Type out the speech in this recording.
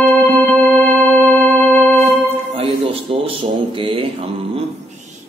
आइए दोस्तों, सॉन्ग के हम।